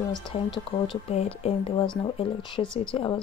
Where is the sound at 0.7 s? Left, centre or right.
Left.